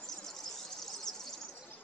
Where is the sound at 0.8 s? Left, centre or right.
Centre.